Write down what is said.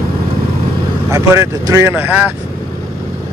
I put it to 3.5.